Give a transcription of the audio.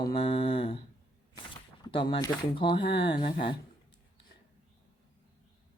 ต่อมาจะเป็นข้อ 5 นะคะ